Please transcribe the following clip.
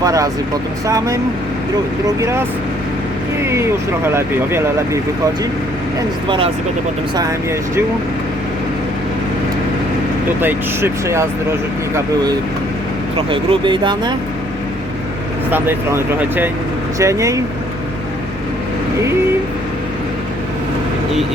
Dwa razy po tym samym, drugi raz i już trochę lepiej, o wiele lepiej wychodzi, więc dwa razy będę po tym samym jeździł. Tutaj trzy przejazdy rozrzutnika były trochę grubiej dane, z tamtej strony trochę cieniej i.